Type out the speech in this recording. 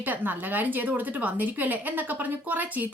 നല്ല കാര്യം ചെയ്തു കൊടുത്തിട്ട് വന്നിരിക്കുമല്ലേ എന്നൊക്കെ പറഞ്ഞ് കുറെ ചീത്ത.